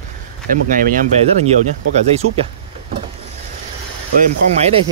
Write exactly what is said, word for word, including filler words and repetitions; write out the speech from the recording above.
Đấy, một ngày mà em về rất là nhiều nhá, có cả dây súp kìa. Rồi em khoang máy đây.